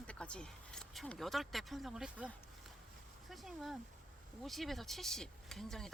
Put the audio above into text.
대까지 총 8대 편성을 했고요. 수심은 50에서 70, 굉장히.